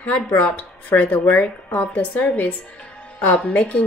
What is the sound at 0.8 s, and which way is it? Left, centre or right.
Speech, left.